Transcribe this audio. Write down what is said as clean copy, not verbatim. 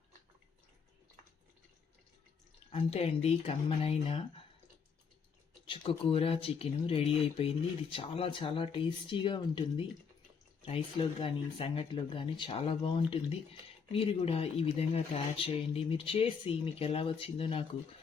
అంతే అండి, కమ్మనైన చుక్కకూర చికెను రెడీ అయిపోయింది. ఇది చాలా చాలా టేస్టీగా ఉంటుంది. రైస్లో కానీ సంగటిలో కానీ చాలా బాగుంటుంది. మీరు కూడా ఈ విధంగా తయారు చేయండి. మీరు చేసి మీకు ఎలా వచ్చిందో నాకు